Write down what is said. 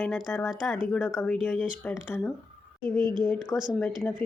అయిన తర్వాత అది కూడా ఒక వీడియో చేసి పెడతాను. ఇవి గేట్ కోసం పెట్టిన.